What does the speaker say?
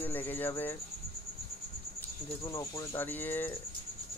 লেগে যাবে। দেখুন ওপরে দাঁড়িয়ে।